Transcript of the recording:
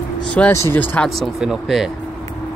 I swear she just had something up here.